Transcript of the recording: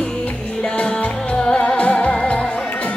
人。